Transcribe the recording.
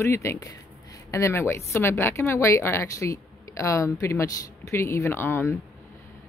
What do you think? And then my white. So my black and my white are actually pretty even on.